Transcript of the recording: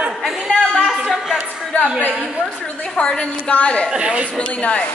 I mean, that last jump got screwed up, but you worked really hard and you got it. That was really nice.